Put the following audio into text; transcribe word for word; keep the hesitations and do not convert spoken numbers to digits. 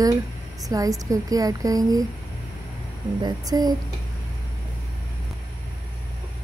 Slice करके add करेंगे। That's it.